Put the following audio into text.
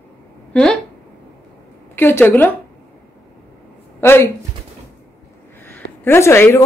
কি হচ্ছে এগুলো? এই ঠিক আছে, এইরকম।